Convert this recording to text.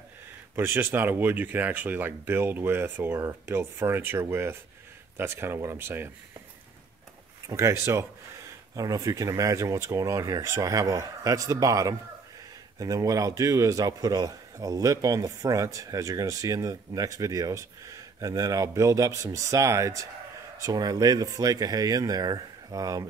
But it's just not a wood you can actually like build with or build furniture with. That's kind of what I'm saying. Okay, so I don't know if you can imagine what's going on here. So I have that's the bottom. And then what I'll do is I'll put a lip on the front, as you're going to see in the next videos. And then I'll build up some sides. So when I lay the flake of hay in there,